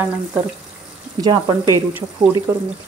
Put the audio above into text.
त्यानंतर ज्या आपण पेरूच्या फोडी करून घेतल्या.